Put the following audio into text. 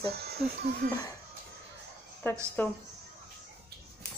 Так что.